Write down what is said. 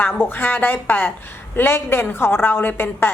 3บวก5ได้ 8 เลขเด่นของเราเลยเป็น